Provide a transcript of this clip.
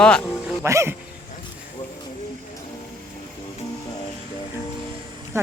ไป